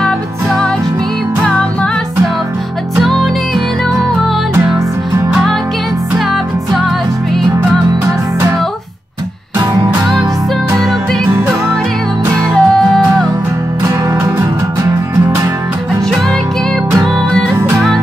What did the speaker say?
Sabotage me by myself. I don't need no one else. I can sabotage me by myself. I'm just a little bit caught in the middle. I try to keep going, it's not.